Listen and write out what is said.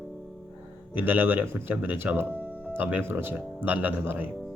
ഇന്നലെ വരെ കുറ്റം വിധിച്ചവർ നമ്മെക്കുറിച്ച് നല്ലത് പറയും.